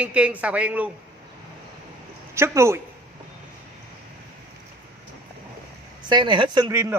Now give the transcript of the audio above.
Ken xà beng luôn. Chất lụi. Xe này hết sơn rin rồi.